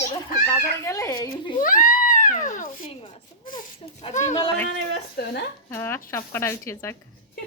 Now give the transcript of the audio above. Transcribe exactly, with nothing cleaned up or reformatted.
বাজারে গেলে শিং মাছ আর ডিমালা বানানো ব্যস্ত না। হ্যাঁ, সব কটা উঠে যাক।